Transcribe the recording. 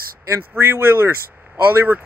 And freewheelers, all they require.